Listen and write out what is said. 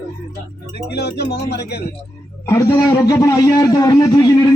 அடுத்ததாக ரொக்கப்பணம் 5000 உடனே தூக்கி.